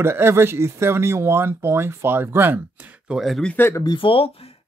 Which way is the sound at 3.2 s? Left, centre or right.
Centre.